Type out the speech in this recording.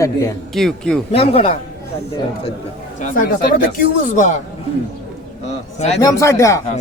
Q Q. Ma'am কটা? চারটা। তোমরা তো কিউ বুঝবা। ম্যাম চারটা।